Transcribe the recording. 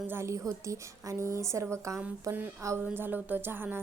झाली होती आणि सर्व काम पण आवरून झालं होतं. चहा.